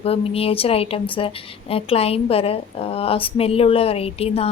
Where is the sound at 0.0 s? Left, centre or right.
Left.